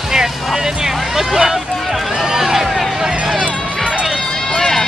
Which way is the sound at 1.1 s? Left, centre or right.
Centre.